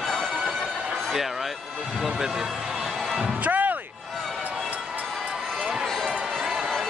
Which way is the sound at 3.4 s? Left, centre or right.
Right.